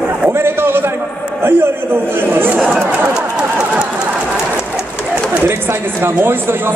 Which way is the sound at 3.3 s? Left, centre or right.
Centre.